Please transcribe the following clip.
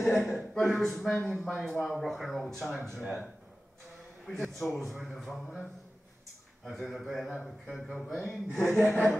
But it was many, many wild rock and roll times. And we did tours with Nirvana. I did a bit of that with Kurt Cobain.